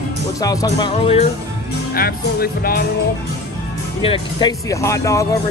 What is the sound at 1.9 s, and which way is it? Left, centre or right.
Speech, left.